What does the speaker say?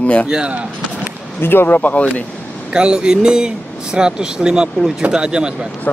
Ya. Ya. Dijual berapa kalau ini? Kalau ini 150 juta aja Mas Ban.